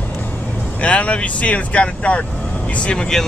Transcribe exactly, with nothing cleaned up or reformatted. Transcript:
And I don't know if you see him, it's kind of dark. You see him again.